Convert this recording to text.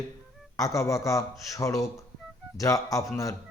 আঁকাবাঁকা সড়ক যা আপনার।